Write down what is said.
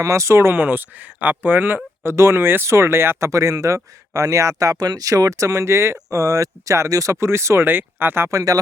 सोडोमोनोस आपण 2 वेळेस सोडलं आहे आतापर्यंत आणि आता आपण शेवटचं म्हणजे 4 दिवसापूर्वीच सोडलं आहे. आता आपण त्याला.